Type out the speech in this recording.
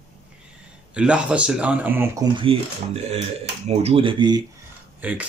نلاحظ هسه الآن أمامكم في موجودة في.